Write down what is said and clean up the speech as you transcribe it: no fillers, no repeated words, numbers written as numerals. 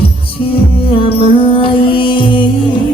เชื่อไหม